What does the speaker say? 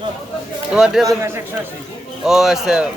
তোমার ও আচ্ছা।